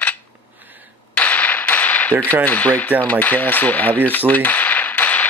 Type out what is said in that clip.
They're trying to break down my castle, obviously.